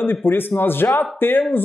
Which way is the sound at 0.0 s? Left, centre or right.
Left.